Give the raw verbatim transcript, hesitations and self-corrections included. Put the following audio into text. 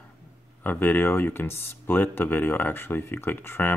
a video. You can split the video actually if you click trim.